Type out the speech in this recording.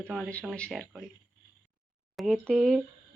তোমাদের সঙ্গে শেয়ার করি। আগেতে।